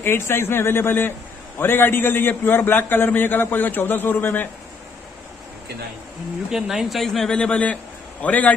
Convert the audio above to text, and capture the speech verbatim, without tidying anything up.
Eight size में available है। और एक आर्टिकल देखिए pure black colour में, ये कलर पड़ेगा चौदह सौ रुपए में। U K nine. U K nine size में अवेलेबल है। और एक।